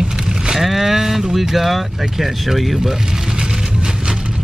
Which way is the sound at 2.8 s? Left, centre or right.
Centre.